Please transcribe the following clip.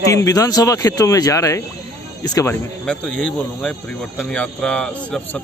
तीन विधानसभा क्षेत्रों में जा रहे हैं, इसके बारे में मैं तो यही बोलूँगा, परिवर्तन यात्रा सिर्फ।